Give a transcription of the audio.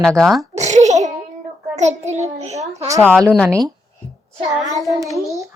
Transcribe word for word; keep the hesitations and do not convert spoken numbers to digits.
అనగా రెండు కత్తులు చాలునని. చాలునని.